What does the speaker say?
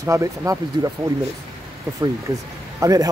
Habits. I'm happy to do that 40 minutes for free because I'm here to help.